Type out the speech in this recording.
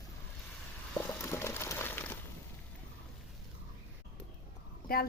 তেল।